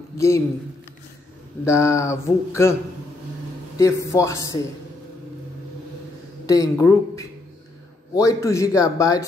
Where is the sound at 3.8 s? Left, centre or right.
Centre.